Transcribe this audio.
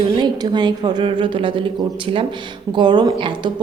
জন্য একটুখানি ফটো টটো তোলাতুলি করছিলাম। গরম এত।